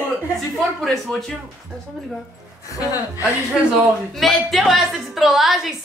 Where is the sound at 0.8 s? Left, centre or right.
Centre.